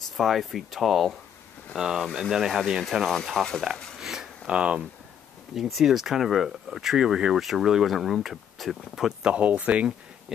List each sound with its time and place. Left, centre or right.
0.2 s speech: centre
4.0 s a sound: centre
5.5 s speech: centre
9.3 s speech: right